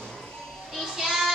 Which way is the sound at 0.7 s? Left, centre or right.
Centre.